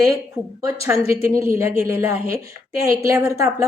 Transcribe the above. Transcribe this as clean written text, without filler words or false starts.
ते खूपच छान रीतीने लिहिलं गेलेलं आहे. ते ऐकल्यावर तर आपला.